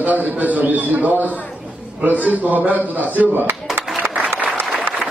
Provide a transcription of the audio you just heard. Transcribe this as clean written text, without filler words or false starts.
E pensionistas idosos, Francisco Roberto da Silva.